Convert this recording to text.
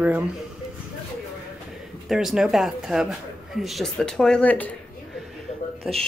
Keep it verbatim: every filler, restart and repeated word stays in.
Room. There's no bathtub. It's just the toilet, the